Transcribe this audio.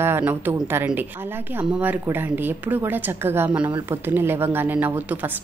నవ్వుతూ ఉంటారండి. అలాగే అమ్మవారు కూడా అండి ఎప్పుడు కూడా చక్కగా మనం పొద్దున్నే లేవంగానే నవ్వుతూ ఫస్ట్.